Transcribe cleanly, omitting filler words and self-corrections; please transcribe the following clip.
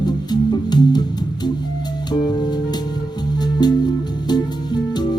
(no speech)